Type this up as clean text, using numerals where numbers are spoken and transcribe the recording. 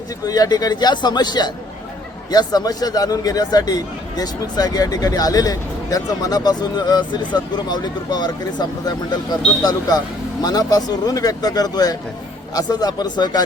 या ठिकाणी ज्या समस्या आहेत, या समस्या जाणून घेण्यासाठी देशमुख साहेब या ठिकाणी आलेले. त्यांचं मनापासून श्री सद्गुरू माऊली कृपा वारकरी संप्रदाय मंडळ, कर्जत तालुका मनापासून ऋण व्यक्त करतोय. असंच आपण सहकार्य.